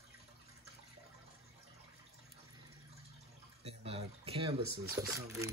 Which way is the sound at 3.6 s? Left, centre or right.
Right.